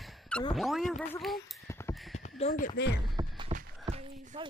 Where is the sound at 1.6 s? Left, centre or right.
Centre.